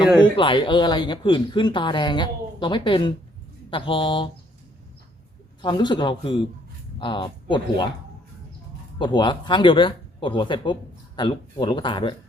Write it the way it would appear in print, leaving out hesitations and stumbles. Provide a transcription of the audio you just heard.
น้ำมูกไหลเอออะไรอย่างเงี้ยผื่นขึ้นตาแดงเงี้ย เราไม่เป็น แต่พอ ความรู้สึกเราคือ ปวดหัว ปวดหัวข้างเดียวด้วยนะปวดหัวเสร็จปุ๊บแต่ลุกปวดลูกตาด้วย